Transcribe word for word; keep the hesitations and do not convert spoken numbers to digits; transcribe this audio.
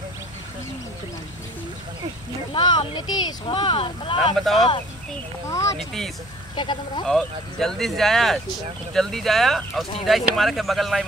नाम नीतीश कुमार। नाम बताओ। नीतीश। क्या कदम रहा? और जल्दी से जाया, जल्दी जाया और सीधा ही से मारे के बगल नहीं।